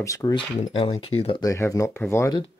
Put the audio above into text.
Screws with an Allen key that they have not provided.